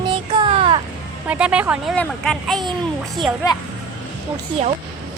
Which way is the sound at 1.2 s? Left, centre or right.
Centre.